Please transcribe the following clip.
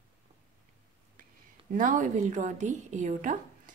Now we will draw the aorta.